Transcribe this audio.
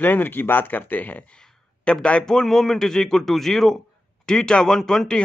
Planar की बात करते हैं। If dipole moment is equal to 0, theta 120।